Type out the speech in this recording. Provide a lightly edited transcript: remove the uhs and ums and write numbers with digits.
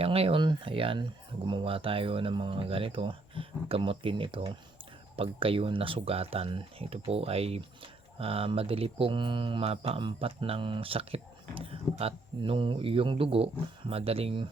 Kaya ngayon, ayan, gumawa tayo ng mga ganito. Gamot din ito pag kayo nasugatan. Ito po ay madali pong mapaampat ng sakit at nung yung dugo madaling.